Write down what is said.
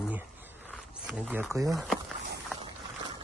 Все, дякую.